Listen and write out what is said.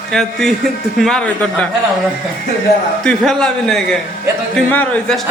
হ্যাঁ, তুই মার ওই তোরটা। তুই ফেলাবি না কে? তুই মার ওই চেষ্টা।